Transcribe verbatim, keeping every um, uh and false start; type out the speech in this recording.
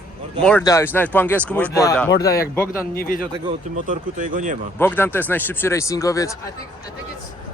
Morda, już nawet po angielsku mówisz morda. Morda, jak Bogdan nie wiedział tego o tym motorku, to jego nie ma. Bogdan to jest najszybszy racingowiec. I think I think it's.